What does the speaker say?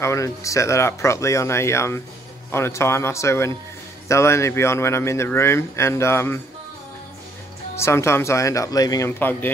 I want to set that up properly on a timer, so when they'll only be on when I'm in the room, and sometimes I end up leaving them plugged in.